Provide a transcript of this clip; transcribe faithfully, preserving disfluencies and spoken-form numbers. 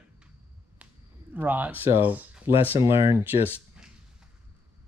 Right. So lesson learned, just